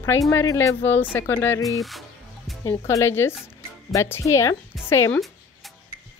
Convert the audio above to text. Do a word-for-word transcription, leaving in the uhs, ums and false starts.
Primary level, secondary, in colleges. But here, same.